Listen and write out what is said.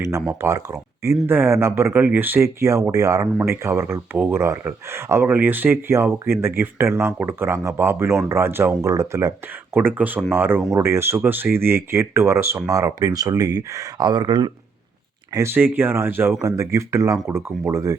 நம்ம பார்க்கிறோம். இந்த நபர்கள் எசேக்கியாவுடைய அரண்மனைக்கு அவர்கள் போகிறார்கள். அவர்கள் எசேக்கியாவுக்கு இந்த கிஃப்டெல்லாம் கொடுக்குறாங்க. பாபிலோன் ராஜா உங்களிடத்துல கொடுக்க சொன்னார், உங்களுடைய சுக செய்தியை கேட்டு வர சொன்னார் அப்படின்னு சொல்லி அவர்கள் எசேக்கியா ராஜாவுக்கு அந்த கிஃப்டெல்லாம் கொடுக்கும் பொழுது.